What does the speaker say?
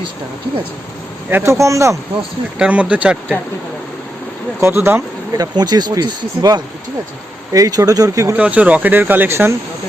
30 টাকা, ঠিক আছে। এত কম দাম? 10 পিস। একটার মধ্যে চারটে। চারটে কালার। কত দাম এটা? 25 পিস। বাহ। ঠিক আছে। এই ছোট চরকিগুলো হচ্ছে রকেটের কালেকশন।